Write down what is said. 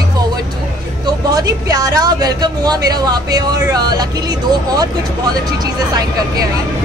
Forward to. तो बहुत ही प्यारा welcome हुआ मेरा वहाँ पे और लकीली दो और कुछ बहुत अच्छी चीज़ें साइन करके आई।